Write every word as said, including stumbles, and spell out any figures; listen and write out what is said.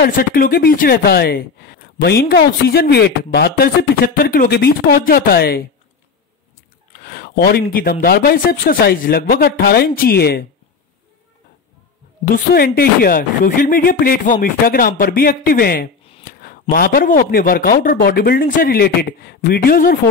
अड़सठ किलो के बीच रहता है। वहीं इनका off season wait बहत्तर से पिछहत्तर किलो के बीच पहुंच जाता है और इनकी दमदार बाइसेप्स का साइज लगभग अठारह इंची है। दोस्तों, एंटेशिया social media platform Instagram पर भी एक्टिव हैं। वहां पर वो अपने वर्कआउट और बॉडी बिल्डिंग से रिलेटेड वीडियोस और।